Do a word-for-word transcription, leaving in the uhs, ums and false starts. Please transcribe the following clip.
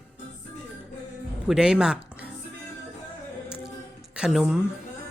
ผู้ใดมัก ขนม